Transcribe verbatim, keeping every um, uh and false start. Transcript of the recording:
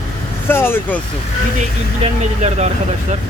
Sağlık olsun. Bir de ilgilenmediler de arkadaşlar.